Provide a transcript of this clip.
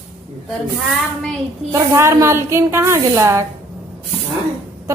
तोर घर में इथी। तोर घर मालकिन कहाँ गेलक?